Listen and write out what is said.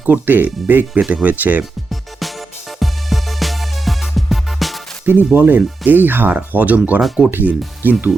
করতে বেগ পেতে হয়েছে। তিনি বলেন, এই হার হজম করা কঠিন, কিন্তু